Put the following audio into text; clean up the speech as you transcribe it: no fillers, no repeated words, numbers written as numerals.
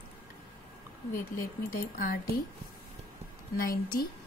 Wait, let me type RT 90.